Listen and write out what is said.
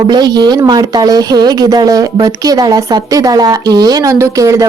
ಒಬ್ಳೆ ಏನ್ ಮಾಡ್ತಾಳೆ, ಹೇಗಿದ್ದಾಳೆ, ಬದುಕಿದಾಳ, ಸತ್ತಿದಾಳ, ಏನೊಂದು ಕೇಳ್ದ.